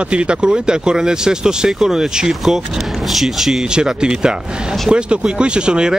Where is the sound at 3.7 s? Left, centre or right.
Right.